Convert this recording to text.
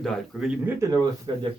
Педальку. Ви вмієте на велосипеді?